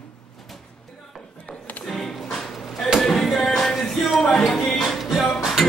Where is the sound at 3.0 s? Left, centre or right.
Centre.